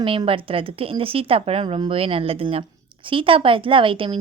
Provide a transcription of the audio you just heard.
மேம்படுத்துறதுக்கு இந்த சீத்தாப்பழம் ரொம்பவே நல்லதுங்க. சீத்தாப்பழத்தில் வைட்டமின்